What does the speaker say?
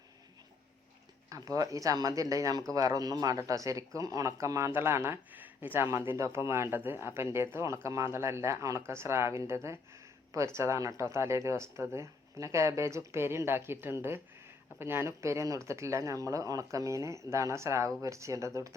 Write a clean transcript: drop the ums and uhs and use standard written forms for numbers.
അപ്പോൾ ഈ ചമ്മന്തി ഉണ്ടെങ്കിൽ നമുക്ക് വേറെ ഒന്നും വേണ്ട കേട്ടോ. ശരിക്കും ഉണക്കമാന്തളാണ് ഈ ചമ്മന്തിന്റെ ഒപ്പം വേണ്ടത്. അപ്പോൾ എന്റെ അടുത്ത് ഉണക്കമാന്തളല്ല, ഉണക്ക സ്രാവിന്റെത് പൊരിച്ചതാണ് കേട്ടോ, തലേ ദിവസത്തത്. പിന്നെ കാബേജ് ഉപ്പേരി ഉണ്ടാക്കിയിട്ടുണ്ട്. അപ്പോൾ ഞാൻ ഉപ്പേരി ഒന്നും എടുത്തിട്ടില്ല. നമ്മൾ ഉണക്കമീൻ ഇതാണ് സ്രാവ് പൊരിച്ചേണ്ടത്.